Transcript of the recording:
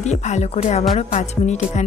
দিয়ে ভালো করে আবারও 5 মিনিট এখান।